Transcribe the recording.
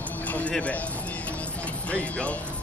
Close the head back. There you go.